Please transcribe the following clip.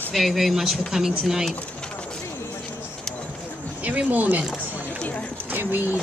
Very, very much for coming tonight. Every moment, every